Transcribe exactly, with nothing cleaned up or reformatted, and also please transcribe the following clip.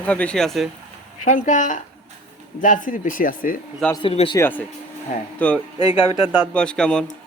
সংখ্যা বেশি আছে? সংখ্যা জার্সির বেশি আছে। জার্সির বেশি আছে। হ্যাঁ। তো এই গাভিটার দাঁত বয়স কেমন?